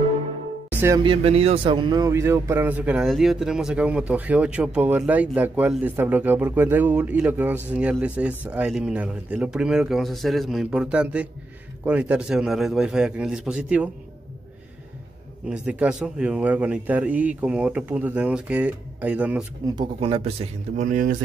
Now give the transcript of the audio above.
Sean bienvenidos a un nuevo video para nuestro canal. El día de hoy tenemos acá un Moto G8 PowerLite, la cual está bloqueado por cuenta de Google, y lo que vamos a enseñarles es a eliminarlo, gente. Lo primero que vamos a hacer es muy importante, conectarse a una red Wi-Fi acá en el dispositivo. En este caso yo me voy a conectar y como otro punto tenemos que ayudarnos un poco con la PC, gente. Bueno, yo en este